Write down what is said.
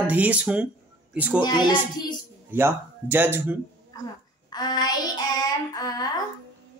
न्यायाधीश हूँ, इसको इंग्लिश या जज हूँ। I am a.